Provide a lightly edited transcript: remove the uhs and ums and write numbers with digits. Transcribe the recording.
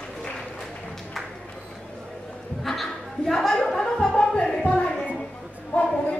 Ìyá Báyọ̀, ta ló sọ pé ó bèrè Tọ́lá yẹn? Ọkùnrin.